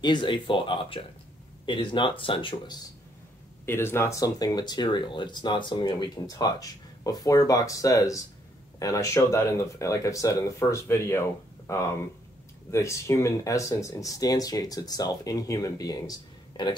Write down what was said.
Is a thought object. It is not sensuous. It is not something material. It's not something that we can touch. What Feuerbach says, and I showed that in the, like I've said in the first video, this human essence instantiates itself in human beings and